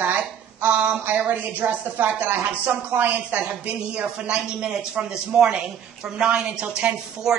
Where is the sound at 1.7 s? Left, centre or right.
Right.